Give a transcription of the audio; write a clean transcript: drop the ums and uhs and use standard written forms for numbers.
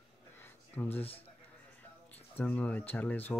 Entonces, tratando de echarle eso.